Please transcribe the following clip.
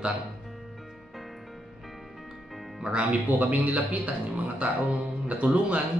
Marami po kaming nilapitan, yung mga taong natulungan.